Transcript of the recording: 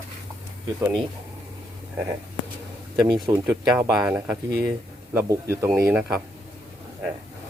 คือตัวนี้ จะมี 0.9 บาร์นะครับที่ระบุอยู่ตรงนี้นะครับ